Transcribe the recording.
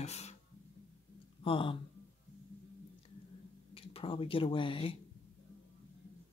If could probably get away.